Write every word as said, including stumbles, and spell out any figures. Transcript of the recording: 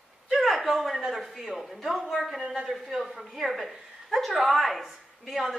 Do not go in another field, and don't work in another field from here, but let your eyes be on the